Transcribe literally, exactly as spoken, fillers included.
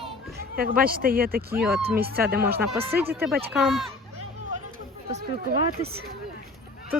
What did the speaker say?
Як бачите, є такі от місця, де можна посидіти батькам, поспілкуватись. Тут.